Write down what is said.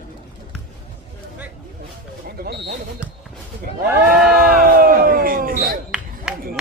가운데 가운데 가운데 가운데.